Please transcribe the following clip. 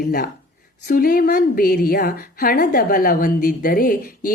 Soleimani ಬೇರಿಯಾ ಹಣದ ಬಲ ಒಂದಿದ್ದರೆ.